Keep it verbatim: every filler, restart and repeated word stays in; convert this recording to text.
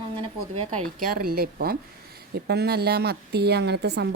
അങ്ങനെ പൊതുവേ കഴിക്കാറില്ല ഇപ്പം. ഇപ്പം നല്ല മത്തി അങ്ങനത്തെ സംഭവം.